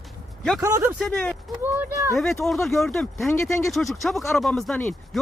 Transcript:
Yakaladım seni. Baba orada. Evet, orada gördüm. Tenge tenge çocuk, çabuk arabamızdan in.